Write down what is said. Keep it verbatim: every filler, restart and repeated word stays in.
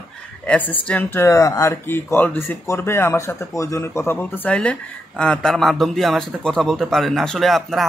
Assistant আর কি call receive করবে। আমার সাথে প্রয়োজনীয় কথা বলতে চাইলে তার মাধ্যম দিয়ে আমার সাথে কথা বলতে পারেন। আসলে আপনারা।